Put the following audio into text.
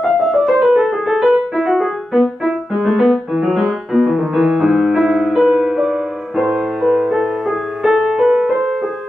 (no speech)